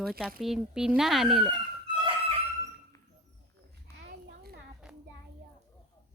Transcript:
จะปีหน้านี่แหละ น้องหมาเป็นไดอ่ะ